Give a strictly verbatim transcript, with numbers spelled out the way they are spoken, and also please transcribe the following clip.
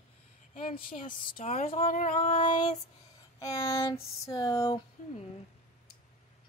And she has stars on her eyes. And so, hmm.